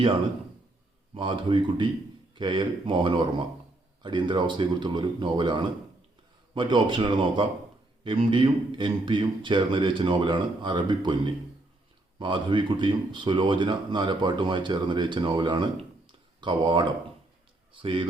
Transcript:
ആണ് Madhavikutty, KL Mohanavarma. അടിയന്തരാവസ്ഥയെക്കുറിച്ചുള്ളൊരു നോവലാണ്. മറ്റു ഓപ്ഷനുകൾ നോക്കാം. MDയും NPയും ചേർന്ന് രചിച്ച നോവലാണ് അറബിപ്പൊന്നി. മാധവിക്കുട്ടിയും സുലോചന നാലപ്പാട്ടുമായി ചേർന്ന് രചിച്ച നോവലാണ് കവാടം. സേതു.